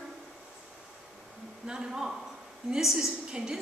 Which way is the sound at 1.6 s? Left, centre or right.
Centre.